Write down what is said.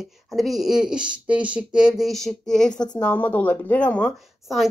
Hani bir iş değişikliği, ev değişikliği, ev satın alma da olabilir ama sanki.